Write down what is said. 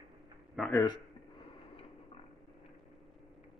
That is.